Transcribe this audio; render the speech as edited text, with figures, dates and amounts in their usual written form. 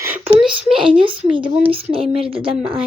Bunun ismi Enes miydi? Bunun ismi Emir'di değil mi?